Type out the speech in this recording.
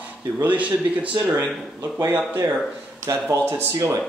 You really should be considering, look way up there, that vaulted ceiling.